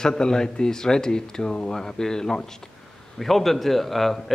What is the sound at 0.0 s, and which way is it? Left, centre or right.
A man's voice, centre.